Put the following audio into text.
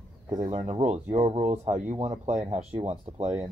Because they learn the rules, your rules, how you want to play and how she wants to play, and